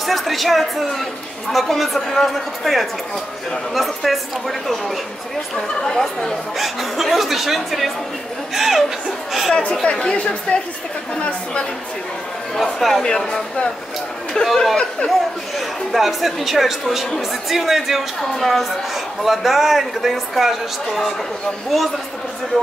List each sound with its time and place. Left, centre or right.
0.0 s a woman's voice: centre
5.8 s speech: centre
6.6 s a woman's voice: centre
9.8 s a woman's voice: left
12.7 s a woman's voice: centre
14.4 s speech: centre
15.9 s a woman's voice: centre